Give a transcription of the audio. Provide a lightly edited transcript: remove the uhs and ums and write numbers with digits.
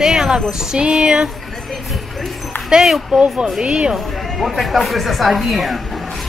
Tem a lagostinha. Tem o polvo ali, ó. Quanto é que tá o preço da sardinha?